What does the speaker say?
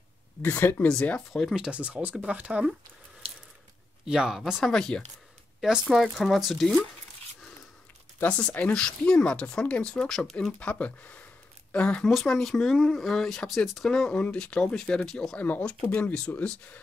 Gefällt mir sehr, freut mich, dass sie es rausgebracht haben. Ja, was haben wir hier? Erstmal kommen wir zu dem. Das ist eine Spielmatte von Games Workshop in Pappe. Muss man nicht mögen. Ich habe sie jetzt drinne und ich glaube, ich werde die auch einmal ausprobieren, wie es so ist.